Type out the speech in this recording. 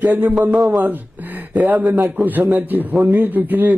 Και αλίμονό μας, εάν δεν ακούσαμε τη φωνή του Κυρίου.